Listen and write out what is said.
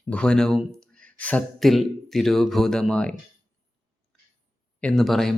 ഭുവനവും സത്തിൽ തിരോഭൂതമായി എന്ന് പറയും.